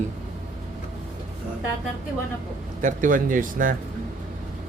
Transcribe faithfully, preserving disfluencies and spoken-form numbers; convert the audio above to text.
Magta thirty-one na po. thirty-one years na.